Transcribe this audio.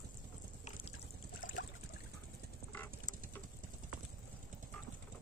(no speech)